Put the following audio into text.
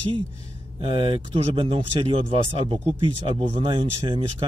którzy będą chcieli od Was albo kupić, albo wynająć mieszkanie.